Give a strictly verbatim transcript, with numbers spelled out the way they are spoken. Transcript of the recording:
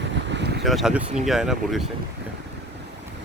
제가 자주 쓰는 게 아니라 모르겠어요. 네.